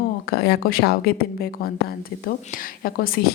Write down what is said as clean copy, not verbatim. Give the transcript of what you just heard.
ಯಾಕೋ ಶಾವಿಗೆ ತಿನ್ನಬೇಕು ಅಂತ ಅನಿಸಿತ್ತು. ಯಾಕೋ ಸಿಹಿ.